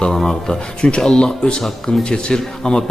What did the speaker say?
Xırdalamaqda. Çünki Allah öz haqqını keçir, amma.